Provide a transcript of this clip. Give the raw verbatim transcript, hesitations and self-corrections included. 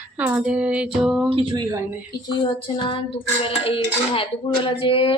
আমাদের এই যে কিছুই হয়নি, কিছুই হচ্ছে না দুপুরবেলা। এই হ্যাঁ, দুপুরবেলা যে।